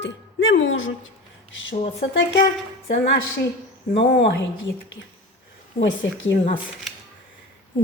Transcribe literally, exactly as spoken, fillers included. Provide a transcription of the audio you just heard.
Не можуть. Що це таке? Це наші ноги, дітки. Ось які в нас.